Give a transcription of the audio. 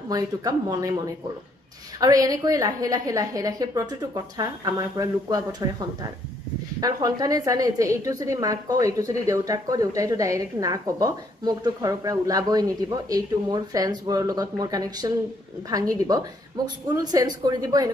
মই এইটো কাম মনে মনে কৰোঁ। আৰু এনেকৈ লাহে লাহে লাহে লাহে প্ৰতিটো কথা আমাৰ পৰা লুকোৱাব ধৰে সন্তান। কাৰণ সন্তানে জানে যে এইটো যদি মাক কওঁ, এইটো যদি দেউতাক কওঁ, দেউতাইতো ডাইৰেক্ট না ক'ব, মোকতো ঘৰৰ পৰা ওলাবই নিদিব, এইটো মোৰ ফ্ৰেণ্ডছবোৰৰ লগত মোৰ কানেকশ্যন ভাঙি দিব, মোক স্কুল চেঞ্জ কৰি দিব।